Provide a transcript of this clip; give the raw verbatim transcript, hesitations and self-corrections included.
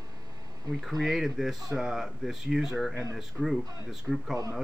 We created this uh, this user and this group, this group called